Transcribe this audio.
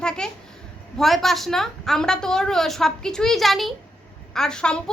থাকে, ভয় পাস না, আমরা তোর সব কিছুই জানি আর সম্পূর্ণ।